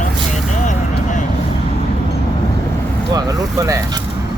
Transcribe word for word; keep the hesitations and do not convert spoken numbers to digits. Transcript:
ว่าก็รุดไปแหละ